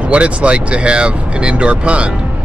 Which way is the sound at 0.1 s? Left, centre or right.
Right.